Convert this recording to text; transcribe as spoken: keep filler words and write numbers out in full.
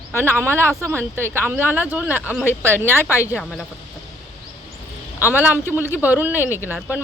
आणि आम्हाला असं म्हणतंय का आम्हाला जो न्या- न्याय पाहिजे आम्हाला फक्त. आम्हाला आमची मुलगी भरून नाही निघणार पण.